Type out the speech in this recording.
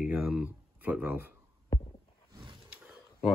Float valve. Right,